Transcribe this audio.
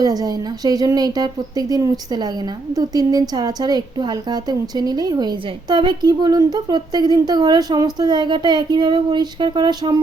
বোঝা যায় না, সেই জন্য এটা প্রত্যেক দিন মুছতে লাগে না, 2-3 দিন ছাড়া ছাড়া একটু হালকা হাতে মুছে নিলেই হয়ে যায়। তবে কি বলুন তো, প্রত্যেক দিন তো ঘরের সমস্ত জায়গাটা একইভাবে পরিষ্কার করা সম্ভব।